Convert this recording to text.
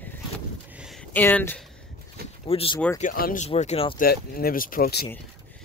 And I'm just working off that Nibbes protein.